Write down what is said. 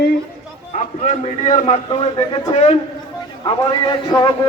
আপনারা মিডিয়ার মাধ্যমে দেখেছেন, আমার এক সহকর্মী।